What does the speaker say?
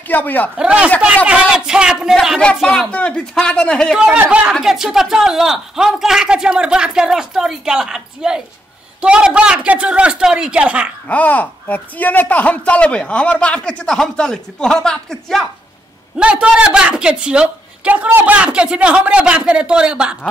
के अबैया रास्ता के हमे छाप नै लाबै छी हम। बाप में बिछा देने है। तोरे बाप के छी त चल न, हम कहा के छी हमर बाप के रस्टरी केलहा छियै, तोर बाप के छौ रस्टरी केलहा। हां छियै नै त हम चलबै, हमर बाप के छी त हम चलै छी, तोहर बाप के छिया? नहीं तोरे बाप के छियौ, केकरो बाप के छी नहीं, हमरे बाप के नहीं तोरे बाप।